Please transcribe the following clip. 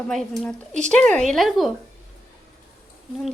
ಇದನ್ನ ಇಷ್ಟೇನಾ ಎಲ್ಲರಿಗೂ? ಇನ್ನೊಂದು.